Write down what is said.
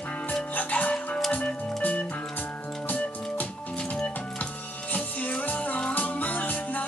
Look out. If you're out on a moonlit night.